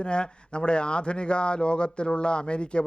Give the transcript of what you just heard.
നമ്മുടെ ആധുനിക ലോകത്തിലുള്ള അമേരിക്ക.